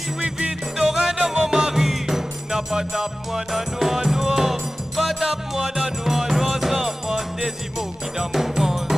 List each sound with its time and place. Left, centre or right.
0.2 s music: right
1.7 s music: centre
8.3 s music: centre